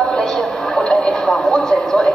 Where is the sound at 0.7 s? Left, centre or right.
Centre.